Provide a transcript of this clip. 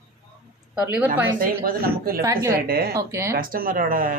ஒரு liver point. செய்யும்போது நமக்கு left side. கஸ்டமரோட.